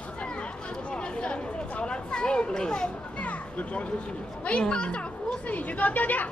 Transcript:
我一巴掌呼死你，就给我掉掉。